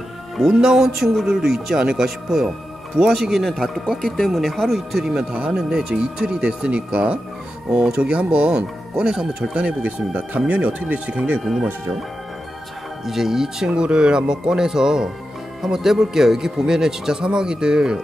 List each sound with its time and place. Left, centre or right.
0.4 s speech: centre
5.3 s speech: centre
13.0 s speech: centre
13.7 s speech: centre